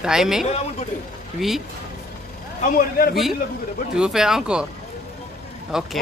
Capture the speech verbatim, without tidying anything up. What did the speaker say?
T'as aimé? Oui. Oui. Tu veux faire encore? Ok.